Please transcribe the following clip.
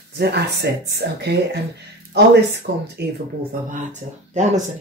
De assets, oké? En alles komt even boven water. Dames en